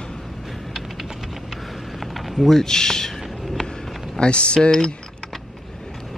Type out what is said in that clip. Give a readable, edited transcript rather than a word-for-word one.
Which I say